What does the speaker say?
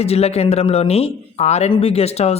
జిల్లా కేంద్రంలోని R&B guest house.